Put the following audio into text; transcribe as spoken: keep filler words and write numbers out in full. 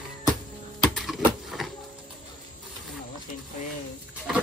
Ano, siyempre.